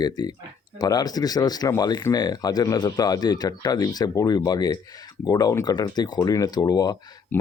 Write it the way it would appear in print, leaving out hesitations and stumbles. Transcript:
હતી. ફરાર શ્રી સેલ્સના માલિકને હાજર ન થતાં આજે છઠ્ઠા દિવસે ફૂડ વિભાગે ગોડાઉન કટરથી ખોલીને તોડવા.